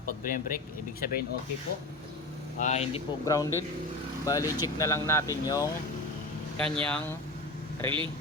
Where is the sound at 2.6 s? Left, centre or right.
Left; by 5.2 s centre.